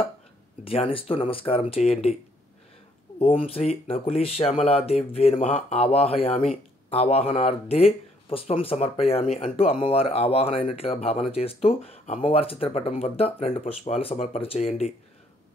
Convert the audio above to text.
ధ్యానిస్తూ నమస్కారం చేయండి. ఓం శ్రీ నకులీ శ్యామలాదేవ్యే నమః ఆవాహయామి, ఆవాహనార్థే పుష్పం సమర్పయామి అంటూ అమ్మవారు ఆవాహన అయినట్లుగా భావన చేస్తూ అమ్మవారి చిత్రపటం వద్ద 2 పుష్పాలు సమర్పణ చేయండి.